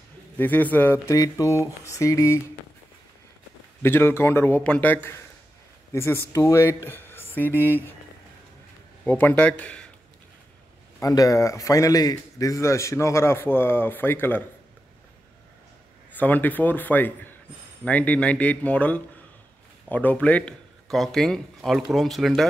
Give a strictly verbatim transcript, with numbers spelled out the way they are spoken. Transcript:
This is a three two C D digital counter open tech. This is two eight C D open tech. And uh, finally, this is a Shinohara uh, five color seventy-four five nineteen ninety-eight model, auto plate, cocking, all chrome cylinder.